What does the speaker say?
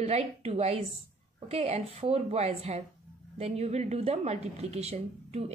Write 2 eyes, okay, and 4 boys have. Then you will do the multiplication. 2.